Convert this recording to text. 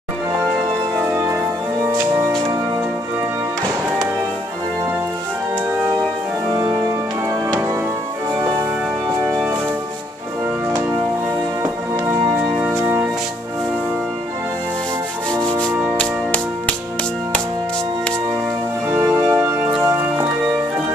(no speech)